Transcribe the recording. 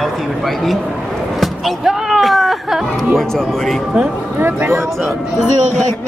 He would bite me. Oh. What's up, buddy? Huh? What's up? Does he look like